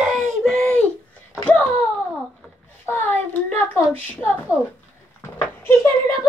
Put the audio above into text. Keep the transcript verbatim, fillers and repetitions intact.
Baby! Four, five, knockout shuffle. He's getting up.